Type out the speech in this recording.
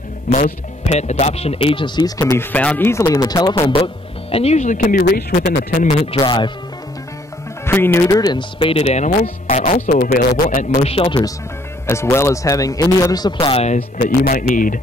Most pet adoption agencies can be found easily in the telephone book and usually can be reached within a 10-minute drive. Pre-neutered and spaded animals are also available at most shelters, as well as having any other supplies that you might need.